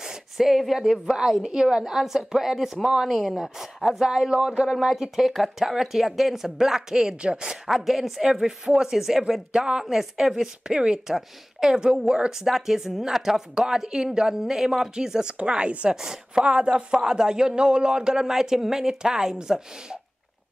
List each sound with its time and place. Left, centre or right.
0.0 s speech: centre
3.1 s speech: centre
4.7 s speech: centre; by 7.4 s right
7.4 s speech: centre; by 15.9 s right
15.9 s speech: centre
16.4 s speech: right